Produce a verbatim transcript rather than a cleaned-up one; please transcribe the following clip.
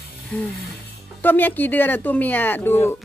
ตัวเมียกี่เดือนอะตัวเมียดู